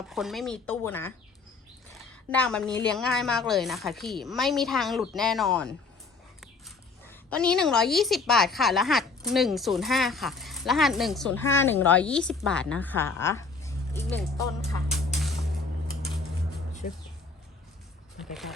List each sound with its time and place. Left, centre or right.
0.1 s a woman's voice: centre
2.3 s a woman's voice: centre
16.8 s speech: left
18.2 s a sound: centre